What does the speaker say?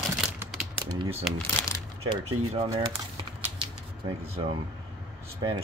Gonna use some cheddar cheese on there. Making some Spanish.